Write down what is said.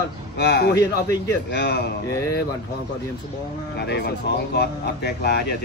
បាទ គួរហ៊ានអត់វិញទៀតយេបានថងគាត់រៀនស្បង បាទទេបានថងគាត់អត់ចេះខ្លាចទេ។